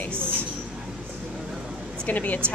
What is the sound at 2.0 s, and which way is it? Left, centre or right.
Speech, left.